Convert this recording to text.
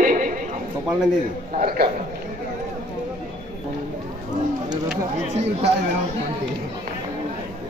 কপাল না দিদি। আর।